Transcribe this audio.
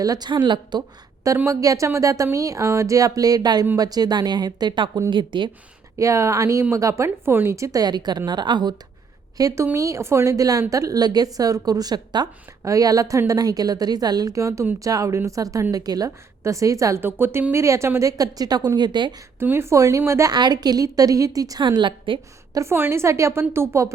छान लागतो. तर मग याच्यामध्ये आता मी जे आपले डाळिंबाचे दाणे आहेत ते टाकून घेते या आणि मग आपण फोडणीची तयारी करणार आहोत. हे तुम्ही फोडणी दिल्यानंतर लगेच सर्व करू शकता. याला थंड नाही केलं तरी चालेल किंवा तुमच्या आवडीनुसार थंड केलं तसंही चालतं. कोथिंबीर याच्यामध्ये कच्ची टाकून घेते. तुम्ही फोडणीमध्ये ॲड केली तरीही ती छान लागते. तर फोडणीसाठी आपण तूप वापर.